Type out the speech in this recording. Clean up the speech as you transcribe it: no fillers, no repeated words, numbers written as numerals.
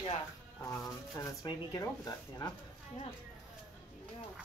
And it's made me get over that, you know? Yeah. There you go.